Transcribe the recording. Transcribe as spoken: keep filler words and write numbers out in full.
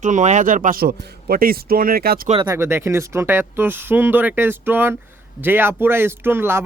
নয় হাজার পাঁচশো। ওটা স্টোনের কাজ করা থাকবে। দেখেন স্টোনটা এত সুন্দর একটা স্টোন, যে আপুরা স্টোন লাভ।